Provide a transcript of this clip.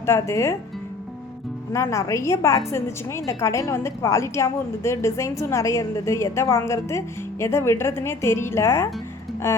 பத்தாது. ஆனால் நிறைய பேக்ஸ் இருந்துச்சுங்க. இந்த கடையில் வந்து குவாலிட்டியாகவும் இருந்தது, டிசைன்ஸும் நிறைய இருந்தது. எதை வாங்குறது எதை விடுறதுனே தெரியல.